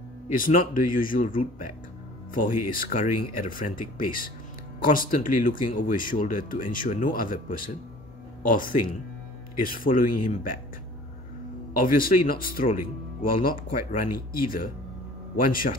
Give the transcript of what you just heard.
It's not the usual route back, for he is scurrying at a frantic pace, constantly looking over his shoulder to ensure no other person or thing is following him back. Obviously not strolling, while not quite running either, Wanshah